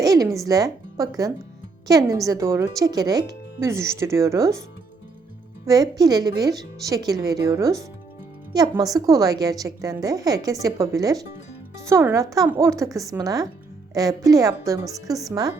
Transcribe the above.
Elimizle bakın kendimize doğru çekerek büzüştürüyoruz ve pileli bir şekil veriyoruz. Yapması kolay gerçekten de, herkes yapabilir. Sonra tam orta kısmına, pile yaptığımız kısma.